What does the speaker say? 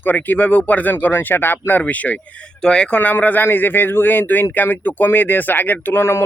করে কিভাবে উপার্জন করবেন সেটা আপনার বিষয়। তো এখন আমরা জানি যে ফেসবুকে কিন্তু ইনকাম একটু কমিয়ে দিয়েছে আগের তুলনামূলক।